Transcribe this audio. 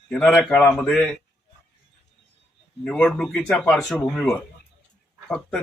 येणाऱ्या काळामध्ये निवडणुकीच्या पार्श्वभूमीवर फक्त.